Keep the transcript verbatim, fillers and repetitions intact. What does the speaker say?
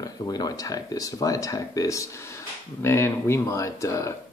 We're gonna attack this. If I attack this, man, we might, uh,